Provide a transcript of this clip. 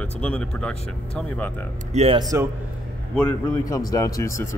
It's a limited production. Tell me about that. Yeah, so what it really comes down to, since